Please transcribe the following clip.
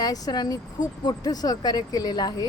सरांनी खूप मोठं सहकार्य केलेलं आहे.